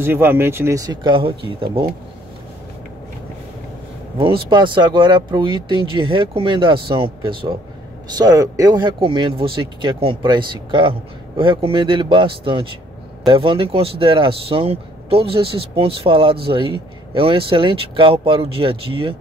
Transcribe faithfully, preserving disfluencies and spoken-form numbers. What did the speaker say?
Exclusivamente nesse carro aqui, tá bom? Vamos passar agora para o item de recomendação, pessoal. Pessoal, eu recomendo você que quer comprar esse carro, eu recomendo ele bastante, levando em consideração todos esses pontos falados aí. É um excelente carro para o dia a dia.